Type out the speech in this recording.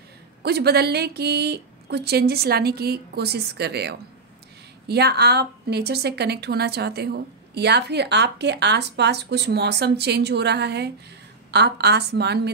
कुछ बदलने की, कुछ चेंजेस लाने की कोशिश कर रहे हो, या आप नेचर से कनेक्ट होना चाहते हो, या फिर आपके आसपास कुछ मौसम चेंज हो रहा है, आप आसमान में।